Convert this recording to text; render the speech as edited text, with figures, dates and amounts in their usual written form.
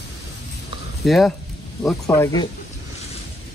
Yeah, looks like it.